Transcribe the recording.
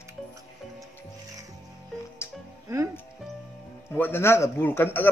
Wa na na, nabulkan aga.